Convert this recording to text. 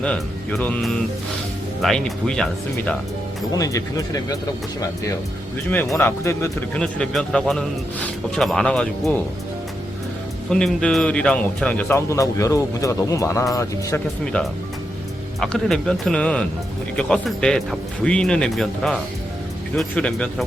이런 라인이 보이지 않습니다. 요거는 이제 비노출 ambient라고 보시면 안 돼요. 요즘에 워낙 아크릴 ambient를 비노출 ambient라고 하는 업체가 많아가지고 손님들이랑 업체랑 이제 싸움도 나고 여러 문제가 너무 많아지기 시작했습니다. 아크릴 ambient는 이렇게 껐을 때 다 보이는 ambient라 비노출 ambient라고.